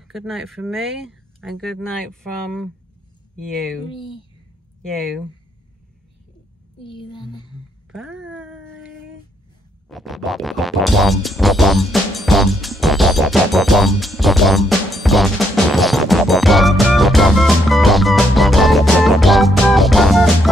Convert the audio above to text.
Good night from me and good night from you. Me. You. You then. Bye.